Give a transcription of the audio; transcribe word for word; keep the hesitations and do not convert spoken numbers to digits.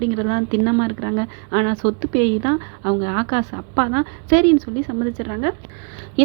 அப்படிங்கிறதான் திண்ணமாக இருக்கிறாங்க. ஆனால் சொத்து பேய் தான் அவங்க ஆகாஷ் அப்பா தான் சரின்னு சொல்லி சம்மதிச்சிடுறாங்க.